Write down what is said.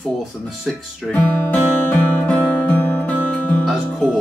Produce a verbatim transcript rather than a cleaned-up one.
Fourth and the sixth string as chords.